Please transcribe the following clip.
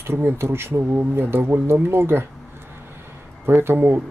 Инструмента ручного у меня довольно много, поэтому